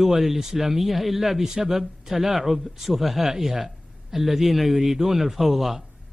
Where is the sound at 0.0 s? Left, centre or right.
Centre.